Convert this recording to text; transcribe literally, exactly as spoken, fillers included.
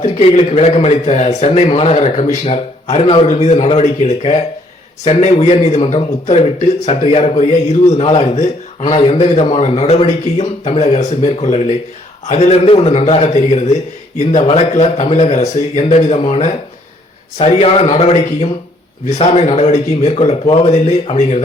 பத்திரிகைகளுக்கு விளக்கம் அளித்த சென்னை மாநகர கமிஷனர் அருண் அவர்கள் மீது நடவடிக்கை எடுக்க சென்னை உயர்நீதிமன்றம் உத்தரவிட்டு சற்று ஏறக்குறைய இருபது நாள் ஆகுது. ஆனால் எந்த விதமான நடவடிக்கையும் தமிழக அரசு மேற்கொள்ளவில்லை. அதிலிருந்தே ஒன்று நன்றாக தெரிகிறது, இந்த வழக்கில் தமிழக அரசு எந்த விதமான சரியான நடவடிக்கையும் விசாரணை நடவடிக்கையும் மேற்கொள்ள போவதில்லை அப்படிங்கிறது.